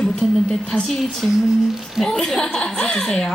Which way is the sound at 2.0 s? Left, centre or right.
Centre.